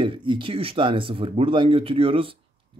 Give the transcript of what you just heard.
2, 3 tane 0 buradan götürüyoruz.